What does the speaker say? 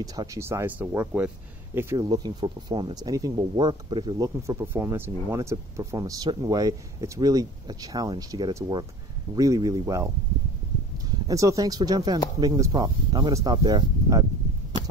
Touchy size to work with if you're looking for performance. Anything will work, but if you're looking for performance and you want it to perform a certain way, it's really a challenge to get it to work really, really well. And so thanks for Gemfan for making this prop. I'm going to stop there. I've